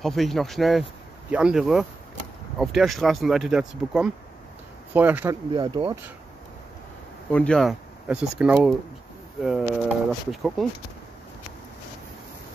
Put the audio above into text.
Hoffe ich noch schnell die andere auf der Straßenseite dazu bekommen. Vorher standen wir ja dort. Und ja, es ist genau, lass mich gucken.